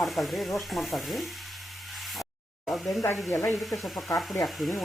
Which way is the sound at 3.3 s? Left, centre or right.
Left.